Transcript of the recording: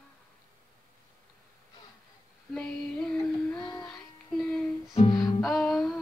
Made in the likeness of.